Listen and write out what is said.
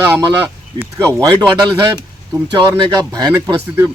आम्हाला इतकं वाईट वाटायला साहेब, तुमच्यावर नाही का भयानक परिस्थिती.